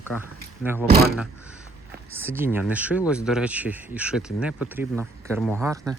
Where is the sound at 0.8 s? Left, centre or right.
Right.